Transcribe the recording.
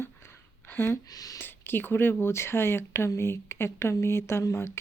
হ্যাঁ, কী করে বোঝায় একটা মেয়ে তার মাকে।